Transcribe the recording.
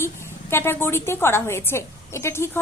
ক্যাটাগরিতে করা হয়েছে। এটা ঠিক।